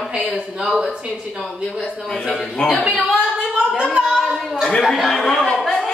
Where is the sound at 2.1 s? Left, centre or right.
Centre.